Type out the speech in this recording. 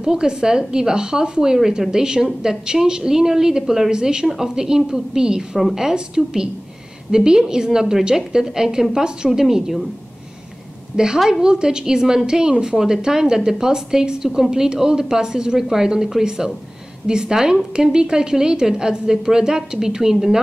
Pockels cell give a half-wave retardation that changes linearly the polarization of the input B from S to P. The beam is not rejected and can pass through the medium. The high voltage is maintained for the time that the pulse takes to complete all the passes required on the crystal. This time can be calculated as the product between the